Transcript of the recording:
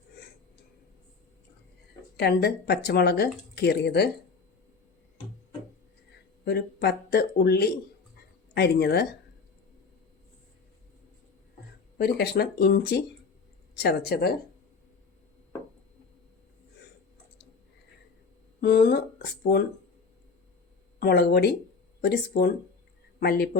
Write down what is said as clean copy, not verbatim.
2 പച്ചമുളക് കീറിയത്, ഒരു 10 ഉള്ളി അരിഞ്ഞത്, ഒരു കഷ്ണം ഇഞ്ചി ചതച്ചത്, 3 സ്പൂൺ മുളക് പൊടി, 1 സ്പൂൺ മല്ലിപ്പൊടി.